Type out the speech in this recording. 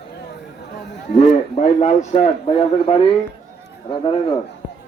যে ভাই লাল শার্ট, ভাই আপনার বাড়ি রাধানগর।